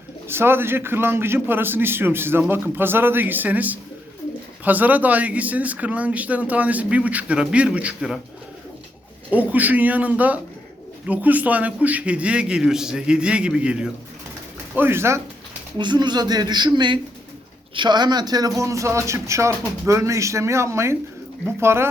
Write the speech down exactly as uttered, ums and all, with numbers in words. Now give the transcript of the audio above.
Sadece kırlangıcın parasını istiyorum sizden. Bakın pazara da gitseniz, pazara dahi gitseniz kırlangıçların tanesi bir buçuk lira, bir buçuk lira. O kuşun yanında dokuz tane kuş hediye geliyor size. Hediye gibi geliyor. O yüzden uzun uzadıya düşünmeyin. Hemen telefonunuzu açıp çarpıp bölme işlemi yapmayın. Bu para